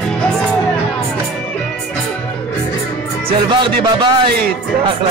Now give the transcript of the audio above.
אצל ורדי בבית, אחלה.